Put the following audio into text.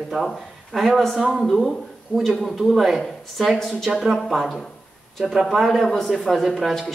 E tal. A relação do Kuja com Tula é: sexo te atrapalha. Te atrapalha você fazer prática.